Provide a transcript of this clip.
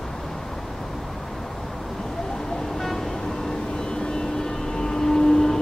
(no speech)